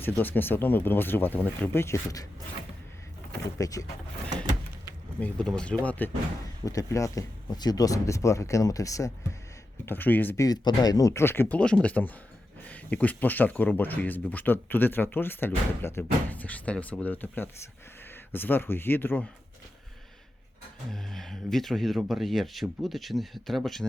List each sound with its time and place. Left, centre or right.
0.0 s speech: left
3.6 s speech: left
5.2 s speech: centre
6.7 s speech: left
7.5 s speech: left
9.8 s speech: left
10.3 s speech: left
10.6 s speech: left
11.1 s speech: left
11.5 s speech: centre
20.9 s speech: centre